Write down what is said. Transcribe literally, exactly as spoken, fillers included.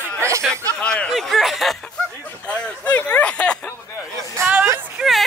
Check the tires. The grip. The tires. The grip. That was crazy.